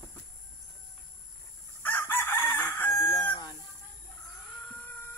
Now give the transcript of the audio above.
At yung sa kabila naman.